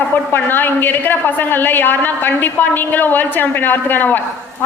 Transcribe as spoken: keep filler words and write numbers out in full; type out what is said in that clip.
Support பண்ணால் இங்கே இருக்கிற பசங்களில் யாருன்னா கண்டிப்பாக நீங்களும் வேர்ல்ட் சாம்பியன் ஆகிறதுக்கான.